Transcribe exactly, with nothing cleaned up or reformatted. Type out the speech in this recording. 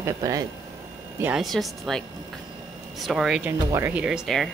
But I, yeah, it's just like storage and the water heater is there.